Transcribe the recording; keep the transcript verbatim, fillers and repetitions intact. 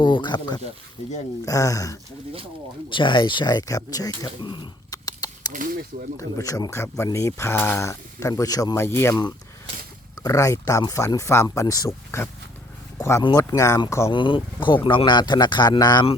ครับครับ จะจะแย่ง อ่า ปกติก็ต้องเอาออกให้หมด ใช่ใช่ครับใช่ครับ มันไม่สวยมัน ท่านผู้ชมครับ วันนี้พาท่านผู้ชมมาเยี่ยมไร่ตามฝันฟาร์มปันสุขครับ ความงดงามของโคกหนองนาธนาคารน้ำ